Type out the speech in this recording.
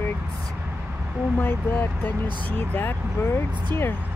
Birds. Oh my God, can you see that birds here?